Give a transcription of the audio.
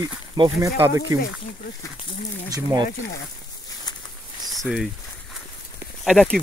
Movimentado aqui. De moto. Sei. Aí daqui.